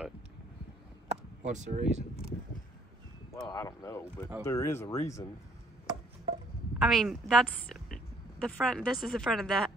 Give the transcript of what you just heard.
What's the reason? Well, I don't know, but there is a reason. I mean, that's the front. This is the front of the